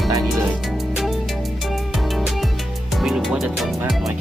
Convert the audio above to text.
ใต้นี้เลย ไม่รู้ว่าจะทนมากน้อย